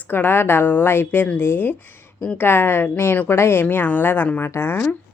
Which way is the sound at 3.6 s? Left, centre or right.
Left.